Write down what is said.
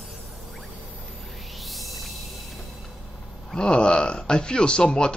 I feel somewhat